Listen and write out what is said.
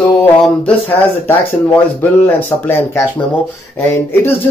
So this has a tax invoice, bill and supply and cash memo, and it is just